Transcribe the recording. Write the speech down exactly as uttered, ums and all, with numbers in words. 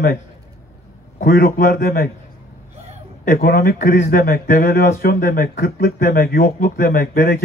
Demek, kuyruklar demek, ekonomik kriz demek, devalüasyon demek, kıtlık demek, yokluk demek, bereket.